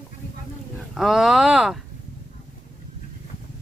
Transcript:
อ๋อ